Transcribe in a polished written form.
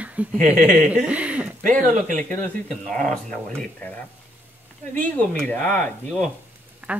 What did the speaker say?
Pero lo que le quiero decir que no, si la abuelita, ¿verdad? Le digo, mira, ay, Dios.